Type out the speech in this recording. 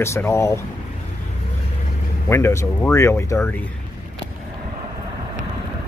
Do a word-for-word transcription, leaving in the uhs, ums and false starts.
At all. Windows are really dirty.